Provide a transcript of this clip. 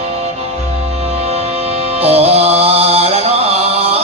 โอ้ละนอ